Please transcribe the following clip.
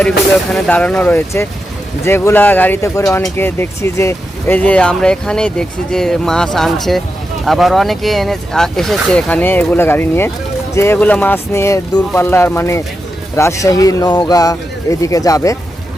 গাড়িগুলো এখানে দাঁড়ানো রয়েছে, যেগুলা গাড়িতে করে অনেকে দেখছি যে এই যে আমরা এখানেই দেখছি যে মাছ আনছে, আবার অনেকে এসেছে এখানে এগুলো গাড়ি নিয়ে, যে এগুলো মাছ নিয়ে দূরপাল্লার মানে রাজশাহী, নওগাঁ এদিকে যাবে।